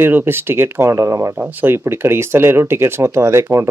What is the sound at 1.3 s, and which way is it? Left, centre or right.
Speech, right.